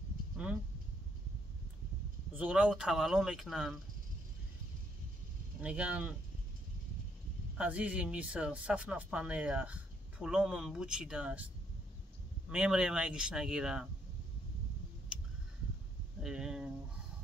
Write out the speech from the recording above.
Зураву тавалло мекунанд, мегӯянд: «Азизи Миср, сафнаф панеях, пуломон бучидааст, мемрем ай гишнагира».